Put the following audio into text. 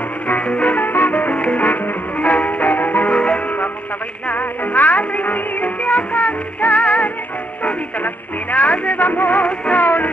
Vamos a bailar, a reír y a cantar, toditas las penas vamos a olvidar.